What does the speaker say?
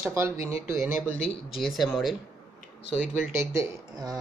First of all, we need to enable the GSM module. So it will take the